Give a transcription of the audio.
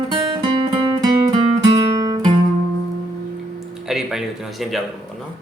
အဲ့ဒီပိုင်းလေးကိုကျွန်တော်ရှင်းပြပါမယ်ပေါ့နော်။